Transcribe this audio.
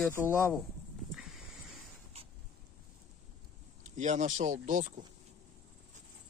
Эту лаву я нашел доску.